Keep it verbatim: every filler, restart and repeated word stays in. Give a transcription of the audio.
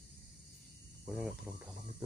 Pokoknya nggak terlalu dalam itu.